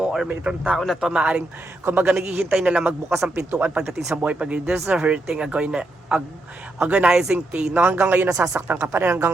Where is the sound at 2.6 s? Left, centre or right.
Centre.